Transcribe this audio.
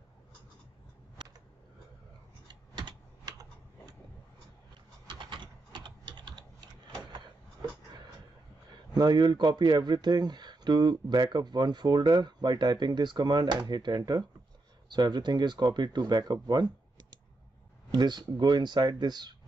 Now you will copy everything to backup1 folder by typing this command and hit enter. So everything is copied to backup1. This go inside this